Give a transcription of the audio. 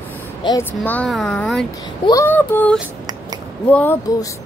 It's mine. Wobbles. Wobbles.